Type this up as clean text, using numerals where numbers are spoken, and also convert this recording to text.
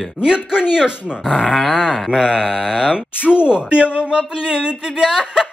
Нет, конечно. Мам. Чё? 1 апреля тебя.